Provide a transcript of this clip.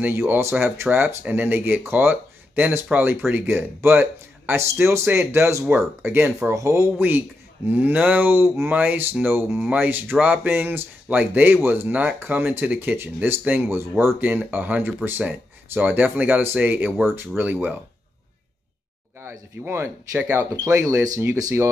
And then you also have traps and then they get caught, then it's probably pretty good. But I still say it does work. Again, for a whole week, no mice, no mice droppings. Like, they was not coming to the kitchen. This thing was working 100%. So I definitely got to say it works really well. Guys, if you want, check out the playlist and you can see all